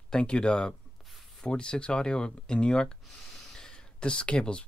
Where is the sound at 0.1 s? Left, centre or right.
Centre.